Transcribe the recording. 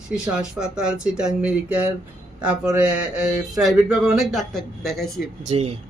শিশু হাসপাতাল, চিটাগং মেডিকেল, তারপরে প্রাইভেট ভাবে অনেক ডাক্তার দেখাইছি। জি।